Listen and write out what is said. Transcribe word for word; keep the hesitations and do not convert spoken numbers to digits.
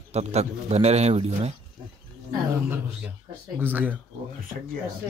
तब तक बने रहें वीडियो में। अंदर घुस गया, घुस गया। वो खसक गया।